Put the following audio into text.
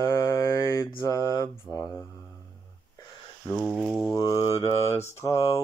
Einsam war nur das.